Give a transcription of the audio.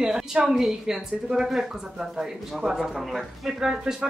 I ciągnij ich więcej, tylko tak lekko zaplataj. Jakbyś No zaplatam lekko. Pleść.